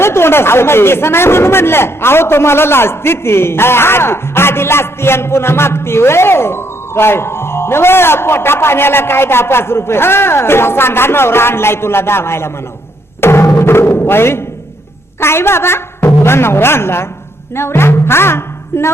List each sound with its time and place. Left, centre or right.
0.0 s speech: left
13.2 s music: left
15.2 s speech: left